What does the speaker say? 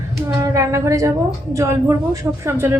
রান্নাঘরে যাব, জল ভরবো, সব জলের।